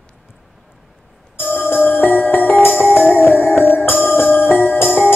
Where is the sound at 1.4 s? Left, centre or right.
Left.